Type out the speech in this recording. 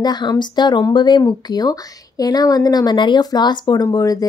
இந்த ஹம்ஸ் தான் ரொம்பவே முக்கியம். ஏன்னா வந்து நம்ம நிறைய ஃப்ளார்ஸ் போடும்பொழுது.